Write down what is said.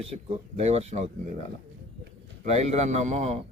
District diversion అవుతుంది. ఇవాళ trial run ఏమో.